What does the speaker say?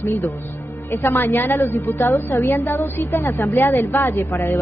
2002. Esa mañana los diputados se habían dado cita en la Asamblea del Valle para debatir.